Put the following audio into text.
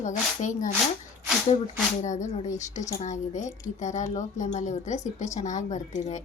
ಇವಾಗ ಶೇಂಗಾನ ಸಿಪ್ಪೆ ಬಿಟ್ಕೊಂಡಿರೋದು ನೋಡಿ ಎಷ್ಟು ಚೆನ್ನಾಗಿದೆ. ಈ ಥರ ಲೋ ಫ್ಲೇಮಲ್ಲಿ ಹುರಿದ್ರೆ ಸಿಪ್ಪೆ ಚೆನ್ನಾಗಿ ಬರ್ತಿದೆ.